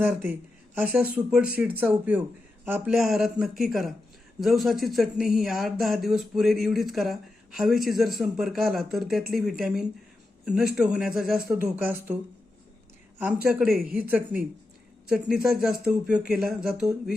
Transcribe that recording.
सुधारते. अशा सुपर सीडचा उपयोग आपल्या आहारात नक्की करा. जवसाची चटणी ही 8-10 दिवस पुरेल एवढीच करा. हवेची जर संपर्क आला तर त्यातली व्हिटॅमिन नष्ट होण्याचा जास्त धोका असतो. आमच्याकडे ही चटणीचा जास्त उपयोग केला जातो.